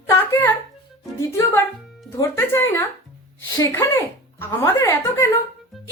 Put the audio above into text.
তাকে আর দ্বিতীয়বার ধরতে চাই না, সেখানে আমাদের এত কেন?